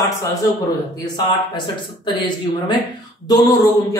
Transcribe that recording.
साल से ऊपर हो जाती है। 60, 65, 70 एज की उम्र में दोनों रोग उनके।